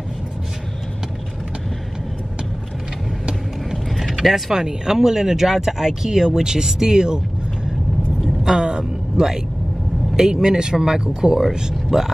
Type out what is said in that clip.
That's funny. I'm willing to drive to IKEA, which is still like 8 minutes from Michael Kors, but